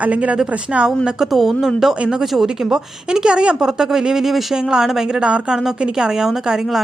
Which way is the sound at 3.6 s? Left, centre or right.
Centre.